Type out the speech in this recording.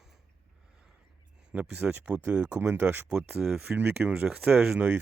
Napisać kōmyntarz pod filmikiym, że chcesz, no i